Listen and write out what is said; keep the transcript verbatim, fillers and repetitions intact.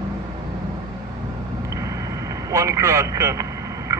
One cross country.